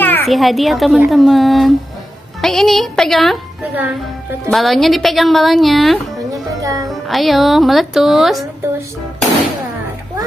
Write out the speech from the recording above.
Si hadiah teman-teman. Ayo ini pegang. Pegang. Balonnya dipegang balonnya. Balonnya pegang. Ayo meletus. Meletus.